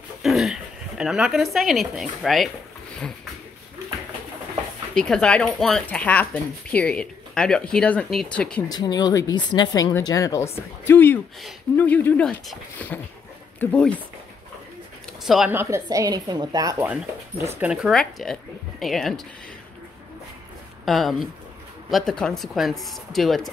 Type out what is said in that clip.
And I'm not going to say anything, right? Because I don't want it to happen, period. He doesn't need to continually be sniffing the genitals. Do you? No, you do not. Good boys. So I'm not going to say anything with that one. I'm just going to correct it and let the consequence do its